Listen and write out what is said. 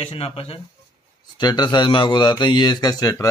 कैसे नापा sir? Stator size मैं आपको बताता हूँ, ये इसका स्टेटर।